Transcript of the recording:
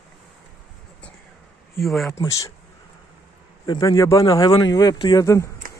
Yuva yapmış. Ve ben yabani hayvanın yuva yaptığı yerden.